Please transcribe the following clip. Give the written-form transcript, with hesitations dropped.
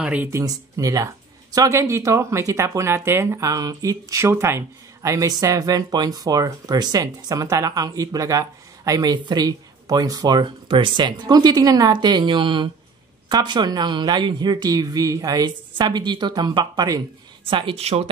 Ratings nila. So again dito, makita po natin ang Eat Showtime ay may 7.4%. Samantalang ang Eat Bulaga ay may 3.4%. Kung titingnan natin yung caption ng Lion Here TV ay sabi dito, tambak pa rin sa Eat Showtime.